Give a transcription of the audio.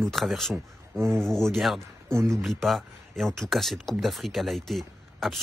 Nous traversons. On vous regarde, on n'oublie pas. Et en tout cas, cette Coupe d'Afrique, elle a été absolument.